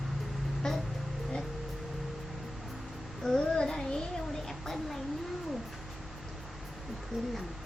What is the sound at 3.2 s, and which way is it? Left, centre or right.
Child singing, centre.